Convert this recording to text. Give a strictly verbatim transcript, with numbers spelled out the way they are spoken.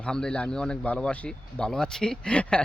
আলহামদুলিল্লাহ, আমি অনেক ভালোবাসি, ভালো আছি।